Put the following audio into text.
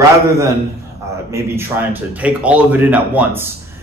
Rather than maybe trying to take all of it in at once,